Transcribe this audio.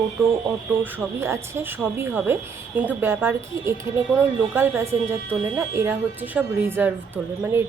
টোটো, auto সবই আছে, সবই হবে। কিন্তু ব্যাপার কি, এখানে কোনো লোকাল প্যাসেঞ্জার তোলে না, এরা হচ্ছে সব রিজার্ভ তোলে, মানে।